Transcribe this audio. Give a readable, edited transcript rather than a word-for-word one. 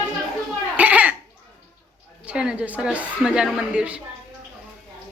છે ને, જો સરસ મજાનું મંદિર છે.